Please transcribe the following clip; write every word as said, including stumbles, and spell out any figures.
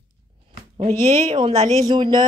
Vous voyez, on a les honneurs.